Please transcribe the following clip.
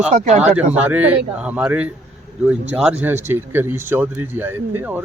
आज हमारे जो इंचार्ज हैं स्टेट के हरीश चौधरी जी आए थे और।